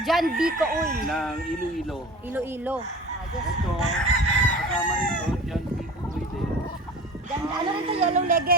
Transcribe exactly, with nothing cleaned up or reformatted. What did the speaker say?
John Bico Uy. Ng Iloilo. Iloilo. Ayos. Ito, kasama rito, John Pico Uy din. John, ano rin to, yellow legged?